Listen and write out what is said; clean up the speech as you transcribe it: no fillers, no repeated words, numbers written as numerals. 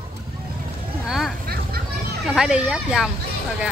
Đó. Nó phải đi giáp vòng. Ok.